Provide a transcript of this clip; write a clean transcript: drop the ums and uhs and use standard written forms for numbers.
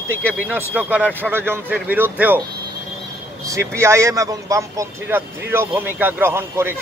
বিনষ্ট করার ষড়যন্ত্রের বিরুদ্ধেও সিপিআইএম এবং বামপন্থীরা দৃঢ় ভূমিকা গ্রহণ করেছে।